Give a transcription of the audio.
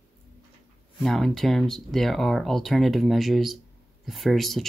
Now, in terms, there are alternative measures. The first, such